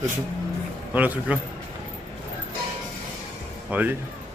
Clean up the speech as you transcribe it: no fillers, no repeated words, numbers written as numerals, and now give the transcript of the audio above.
Dans le truc là. Vas-y.